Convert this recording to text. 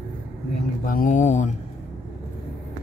Ini yang dibangun.